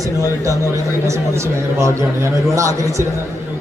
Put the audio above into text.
Cinema കിട്ടാന്ന് പറയുന്നത് എന്നെ സംബന്ധിച്ച് ഭയങ്കര ഭാഗ്യമാണ്. ഞാൻ ഒരുപാട് ആഗ്രഹിച്ചിരുന്ന ഒരു